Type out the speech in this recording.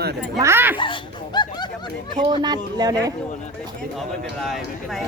มา โทรนัดแล้วเลย อ๋อ ไม่เป็นไร ไม่เป็นไร